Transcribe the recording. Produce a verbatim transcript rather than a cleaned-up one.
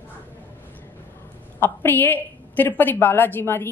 அப்படியே திருப்பதி பாலாஜி மாதிரி.